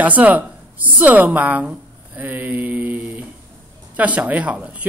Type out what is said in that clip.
假设色盲，叫小 A 好了。